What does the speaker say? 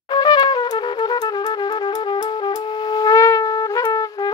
(no speech)